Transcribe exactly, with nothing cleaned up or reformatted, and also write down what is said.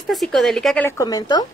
Esta psicodélica que les comento.